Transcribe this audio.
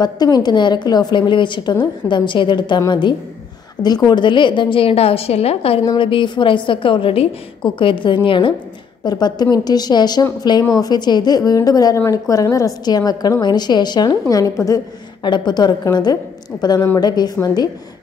10 minute നേരമൊക്കെ law ഫ്ലെയിമിൽ വെച്ചിട്ടൊന്ന് ദം ചെയ്തെടുത്താൽ മതി. അതിൽ കൂടുതൽ ദം ചെയ്യേണ്ട ആവശ്യമില്ല. കാര്യം നമ്മൾ ബീഫും റൈസൊക്കെ ഓൾറെഡി കുക്ക് ചെയ്തത് തന്നെയാണ്. ഒരു 10 മിനിറ്റിന് ശേഷം ഫ്ലെയിം ഓഫ് ചെയ്ത് വീണ്ടും ഒരു അരമണിക്കൂർ അങ്ങനെ റെസ്റ്റ് ചെയ്യാൻ വെക്കണം. അതിന് ശേഷമാണ് ഞാനിപ്പോൾ ഇത് അടപ്പ് തുറക്കണത്. ഇപ്പോൾ നമ്മുടെ ബീഫ് മന്തി.